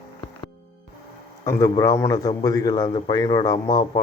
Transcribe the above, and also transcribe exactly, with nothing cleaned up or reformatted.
அந்த பிராமண தம்பதிகள் அந்த பையனோட அம்மா அப்பா.